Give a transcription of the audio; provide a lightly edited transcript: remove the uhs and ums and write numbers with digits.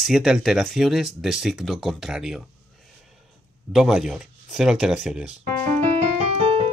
7 alteraciones de signo contrario. Do mayor, 0 alteraciones.